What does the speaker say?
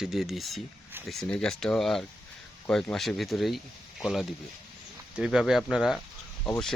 দিয়ে দিয়েছি। দেখছেন এই গাছটাও আর কয়েক মাসের ভিতরেই কলা দিবে। তো এইভাবে আপনারা অবশ্যই।